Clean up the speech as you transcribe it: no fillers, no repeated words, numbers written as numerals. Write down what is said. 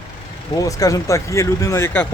Бо, скажімо так, є людина, яка